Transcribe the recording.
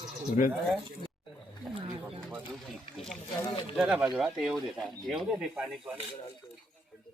जरा बाजूला ते येऊ दे, येऊ दे ते पाणी.